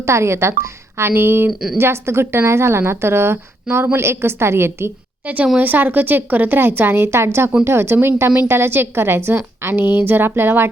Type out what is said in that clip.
तार येतात आणि जास्त घट्ट नाही झाला ना तर नॉर्मल एकच तार येते. त्याच्यामुळे सारखं चेक करत राहायचं आणि ताट झाकून ठेवायचं, मिनटा मिनटाला चेक करायचं. आणि जर आपल्याला.